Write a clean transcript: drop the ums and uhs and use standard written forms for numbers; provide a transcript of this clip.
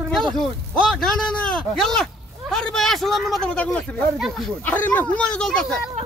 ও না না না, ইয়াল্লা। আরে ভাই আসলে আমার মাথার মধ্যে আগুন লাগছে। আরে হুমায়ুন জ্বলতাছে।